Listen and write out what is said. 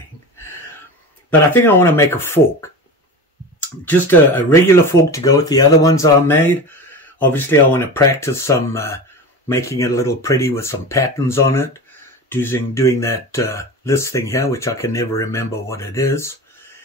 But I think I want to make a fork. Just a regular fork to go with the other ones I made. Obviously, I want to practice some making it a little pretty with some patterns on it, doing that this thing here, which I can never remember what it is.